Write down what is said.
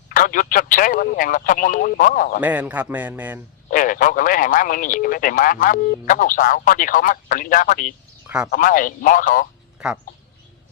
เขาหยุดชดเชยวันอย่างรัฐธรรมนูญบ่ แมนครับแมนแมน เออเขาก็เลยให้มามื้อนี้ก็เลยได้มากับลูกสาวพอดีเขามาปริญญาพอดี ครับ เขามาให้หมอเขา ครับ